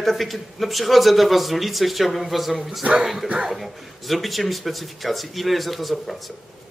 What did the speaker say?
Etapie, kiedy no przychodzę do was z ulicy, chciałbym was zamówić stronę internetową. Zrobicie mi specyfikację, ile ja za to zapłacę?